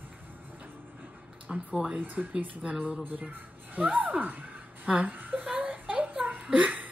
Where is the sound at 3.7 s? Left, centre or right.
Right.